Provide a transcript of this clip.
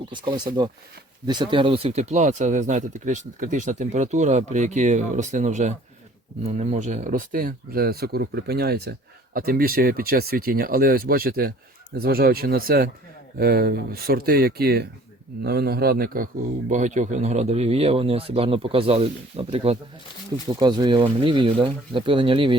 Опускалася до 10 градусів тепла. Це, ви знаєте, критична температура, при якій рослина вже, ну, не може рости, вже сокорух припиняється, а тим більше під час цвітіння. Але ось бачите, незважаючи на це, сорти, які на виноградниках у багатьох виноградарів є, вони себе гарно показали. Наприклад, тут показую я вам лівію, да? Запилення лівії.